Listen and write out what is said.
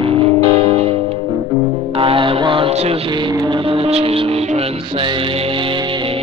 I want to hear the children sing.